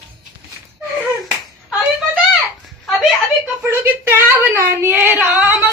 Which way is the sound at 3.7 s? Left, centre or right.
Right.